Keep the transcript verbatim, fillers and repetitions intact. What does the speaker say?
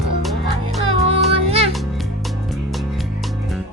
มันนอนนะ